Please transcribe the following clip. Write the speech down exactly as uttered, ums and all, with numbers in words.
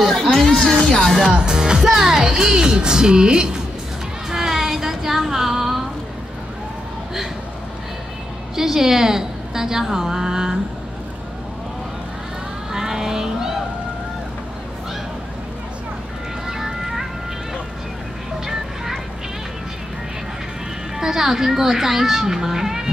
安心亚的《在一起》。嗨，大家好，谢谢大家好啊，嗨。大家有听过《在一起》吗？